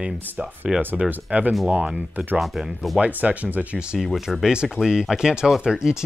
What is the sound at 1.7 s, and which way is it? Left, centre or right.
Speech, right.